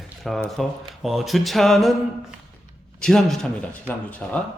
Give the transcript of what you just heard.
들어가서 주차는 지상 주차입니다. 지상 주차.